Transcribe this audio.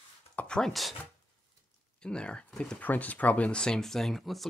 a print in there. I think the print is probably in the same thing. Let's look.